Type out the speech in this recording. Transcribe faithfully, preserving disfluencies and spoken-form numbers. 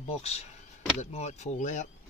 Box that might fall out.